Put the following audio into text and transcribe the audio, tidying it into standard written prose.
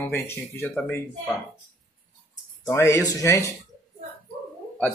Um ventinho aqui, já tá meio pá. Então é isso, gente.